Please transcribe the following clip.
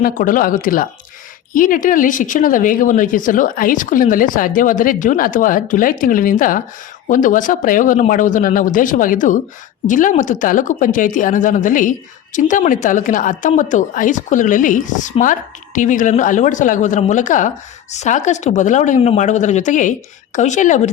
ಕೊಡಲು ಆಗುತ್ತಿಲ್ಲ. ಈ ನಿಟ್ಟಿನಲ್ಲಿ ಶಿಕ್ಷಣದ ವೇಗವನ್ನು ಹೆಚ್ಚಿಸಲು ಹೈಸ್ಕೂಲ್ನಿಂದಲೇ ಸಾಧ್ಯವಾದರೆ ಜೂನ್ ಅಥವಾ ಜುಲೈ ತಿಂಗಳಿನಿಂದ ಒಂದು ಹೊಸ ಪ್ರಯೋಗವನ್ನು ಮಾಡುವುದು ನನ್ನ ಉದ್ದೇಶವಾಗಿದ್ದು, ಜಿಲ್ಲಾ ಮತ್ತು ತಾಲೂಕು ಪಂಚಾಯಿತಿ ಅನುದಾನದಲ್ಲಿ ಚಿಂತಾಮಣಿ ತಾಲೂಕಿನ 19 ಹೈಸ್ಕೂಲ್ಗಳಲ್ಲಿ ಸ್ಮಾರ್ಟ್ ಟಿವಿಗಳನ್ನು ಅಳವಡಿಸಲಾಗುವುದರ ಮೂಲಕ ಸಾಕಷ್ಟು ಬದಲಾವಣೆಯನ್ನು ಮಾಡುವುದರ ಜೊತೆಗೆ ಕೌಶಲ್ಯ ಅಭಿವೃದ್ಧಿ.